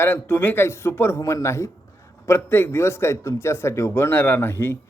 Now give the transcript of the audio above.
कारण तुम्ही काही सुपर ह्युमन नाहीत. प्रत्येक दिवस काही तुमच्यासाठी उगवणारा नाही.